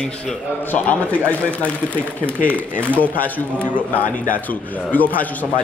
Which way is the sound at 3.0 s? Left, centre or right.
Left.